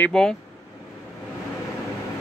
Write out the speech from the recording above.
Cable.